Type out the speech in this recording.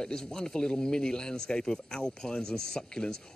This wonderful little mini landscape of alpines and succulents.